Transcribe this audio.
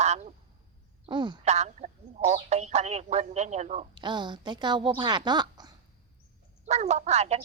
3 3 6 ไปค่ะ เลขเบิ้ลเด้อเนี่ยลูก เออ แต่เก่าบ่พลาดเนาะ มันบ่พลาดจัก